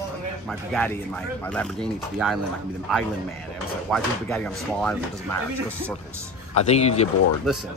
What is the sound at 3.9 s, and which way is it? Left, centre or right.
Speech, centre.